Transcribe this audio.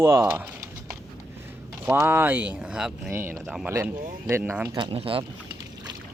ว ควายนะครับ นี่เราจะเอามาเล่นเล่นน้ำกันนะครับ